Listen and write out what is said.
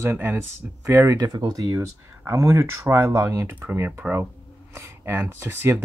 And it's very difficult to use. I'm going to try logging into Premiere Pro and to see if